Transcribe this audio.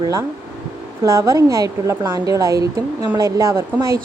Flowering ആയിട്ടുള്ള പ്ലാന്റുകളായിരിക്കും നമ്മളെല്ലാവർക്കും അയച്ചു.